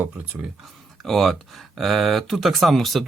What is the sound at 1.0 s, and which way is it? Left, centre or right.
Speech, centre.